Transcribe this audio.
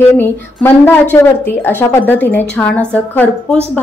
हे मी मंद आचेवरती अशा पद्धतीने छान असं खरपूस.